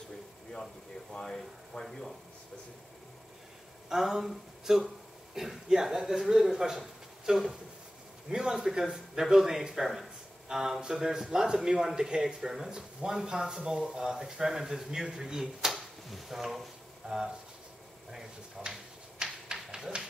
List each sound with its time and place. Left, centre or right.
1.1 s speech: centre
3.9 s a man's voice: centre
8.3 s a man's voice: centre
18.6 s a man's voice: centre
19.2 s a sound: centre